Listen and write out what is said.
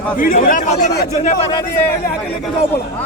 Video में चालू है, झंडा पहले आके लेके जाओ बोला।